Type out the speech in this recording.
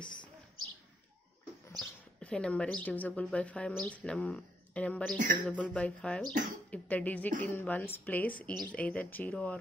If a number is divisible by 5 means a number is divisible by 5 if the digit in one's place is either 0 or